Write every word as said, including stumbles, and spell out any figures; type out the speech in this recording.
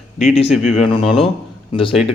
DTCP வேணும்னாலும் இந்த site.